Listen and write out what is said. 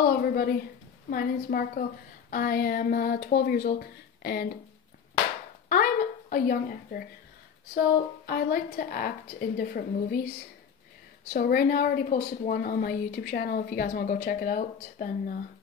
Hello everybody, my name is Marco. I am 12 years old and I'm a young actor. So I like to act in different movies. So right now I already posted one on my YouTube channel. If you guys want to go check it out, then.